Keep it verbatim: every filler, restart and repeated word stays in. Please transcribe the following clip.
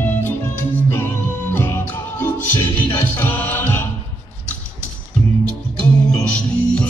Przywitać Pana. Poszli.